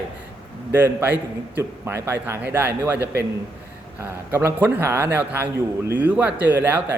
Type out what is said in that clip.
เดินไปถึงจุดหมายปลายทางให้ได้ ไม่ว่าจะเป็น กำลังค้นหาแนวทางอยู่ หรือว่าเจอแล้วแต่